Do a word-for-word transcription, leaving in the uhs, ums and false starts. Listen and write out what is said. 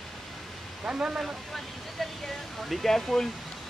Ma'am ma'am ma'am, Be careful.